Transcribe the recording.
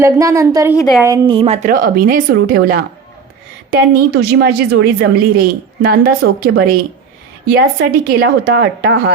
लग्नानंतरही दया यांनी मात्र अभिनय सुरू ठेवला. त्यांनी तुझी माझी जोडी जमली रे, नांदा सौख्य बरे याचसाठी केला होता अट्टाहास.